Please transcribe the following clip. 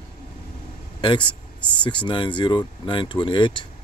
X690928.